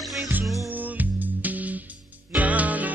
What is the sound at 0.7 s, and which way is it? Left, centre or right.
Music, right.